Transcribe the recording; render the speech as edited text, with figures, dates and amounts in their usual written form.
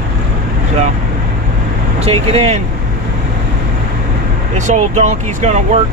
So, take it in. This old donkey's gonna work.